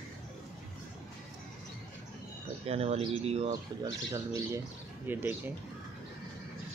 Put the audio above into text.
ताकि आने वाली वीडियो आपको जल्द से जल्द मिल जाए। ये देखें।